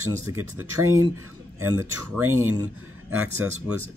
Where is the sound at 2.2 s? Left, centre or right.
Right.